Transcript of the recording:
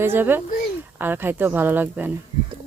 হয়ে যাবে আর খাইতেও ভালো লাগবে না।